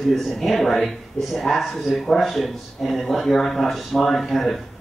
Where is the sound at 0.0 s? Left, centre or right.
Centre.